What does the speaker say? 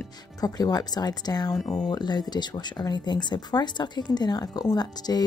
Properly wipe sides down or load the dishwasher or anything. So before I start cooking dinner, I've got all that to do.